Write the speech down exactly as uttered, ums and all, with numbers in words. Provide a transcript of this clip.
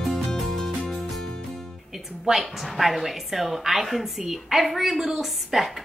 It's white, by the way, so I can see every little speck.